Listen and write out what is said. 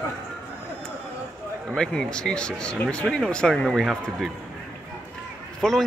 We're making excuses, and it's really not something that we have to do. Following